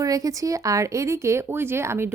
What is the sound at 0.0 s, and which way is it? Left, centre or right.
A woman's voice, right.